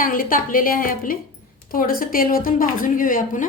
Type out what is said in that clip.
चांगली तापलेली आहे आपली. थोडंसं तेल ओतून भाजून घेऊया आपण.